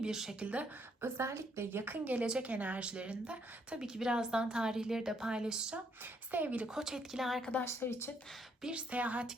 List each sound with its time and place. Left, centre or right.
0.0 s a woman's voice: centre
0.3 s a woman's voice: right
1.0 s a woman's voice: right
1.8 s a woman's voice: right
2.2 s a woman's voice: right
3.8 s a woman's voice: centre
6.3 s a woman's voice: right
6.7 s a woman's voice: centre
7.6 s speech: left
8.6 s a woman's voice: right